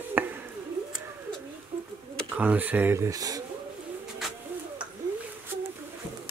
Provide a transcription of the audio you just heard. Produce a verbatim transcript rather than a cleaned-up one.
完成です。